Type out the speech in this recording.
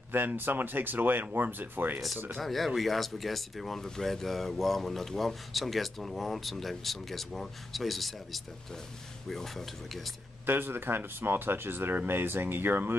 Then someone takes it away and warms it for you. Sometimes, yeah, we ask the guests if they want the bread warm or not warm. Some guests don't want, some guests want. So it's a service that we offer to the guests. Yeah. Those are the kind of small touches that are amazing. Your